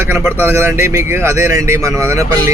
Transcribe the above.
కనపడుతుంది కదండి మీకు, అదేనండి మన మదనపల్లి.